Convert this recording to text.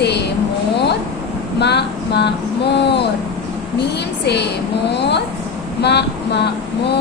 से मोर, म म मोर। मीम से मोर, म म मोर।